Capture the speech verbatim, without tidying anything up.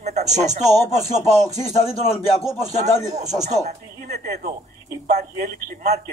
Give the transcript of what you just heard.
Με τα Σωστό, όπως και ο Παοξής θα δει τον Ολυμπιακό, όπως και τα δει. Σωστό. Αλλά τι γίνεται εδώ; Υπάρχει έλλειψη marketing.